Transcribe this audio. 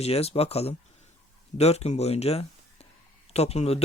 Bakalım. 4 gün boyunca toplamda.